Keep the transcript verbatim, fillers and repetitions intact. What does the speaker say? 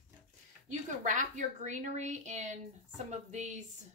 You could wrap your greenery in some of these.